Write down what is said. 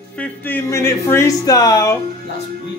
15-minute freestyle. That's weak.